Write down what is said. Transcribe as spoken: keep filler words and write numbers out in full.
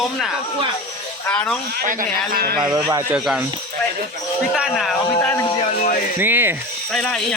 ล้มน่ะ ขาน้องเป็นแผลเลย บ๊ายบายบ๊ายบายเจอกัน พี่ต้าหนาวพี่ต้าคนเดียวเลย นี่ ใส่ไล่